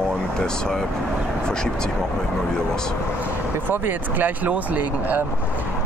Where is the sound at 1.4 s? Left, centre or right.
Centre.